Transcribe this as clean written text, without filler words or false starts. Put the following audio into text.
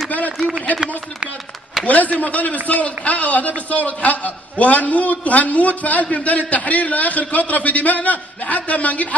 البلد دي وبنحب مصر بجد، ولازم مطالب الثورة تتحقق وأهداف الثورة تتحقق، وهنموت في قلب ميدان التحرير لآخر قطرة في دمائنا لحد ما نجيب.